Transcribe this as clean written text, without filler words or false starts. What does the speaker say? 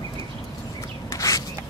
(no speech)